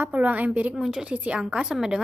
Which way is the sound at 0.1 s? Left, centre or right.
Right.